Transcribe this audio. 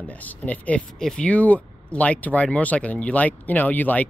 This. And if you like to ride a motorcycle and you like, you know, you like